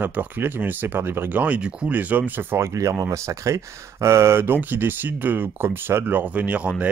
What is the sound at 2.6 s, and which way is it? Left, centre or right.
Speech, right.